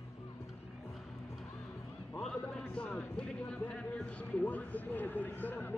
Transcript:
On the backside, picking up that airspeed once again as they set up.